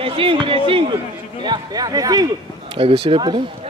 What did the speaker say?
E singur, e singur! E singur! Ai găsit repede?